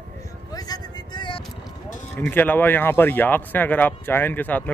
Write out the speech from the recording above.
इनके अलावा यहाँ पर याक्स हैं, अगर आप चाहें इनके साथ में।